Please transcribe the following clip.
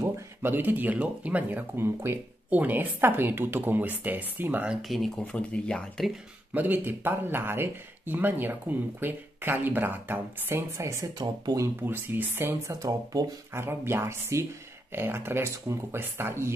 Ma dovete dirlo in maniera comunque onesta, prima di tutto con voi stessi, ma anche nei confronti degli altri, ma dovete parlare in maniera comunque calibrata, senza essere troppo impulsivi, senza troppo arrabbiarsi attraverso comunque questa ira.